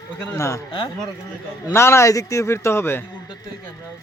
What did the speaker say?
না না না, এদিক থেকে ফিরতে হবে।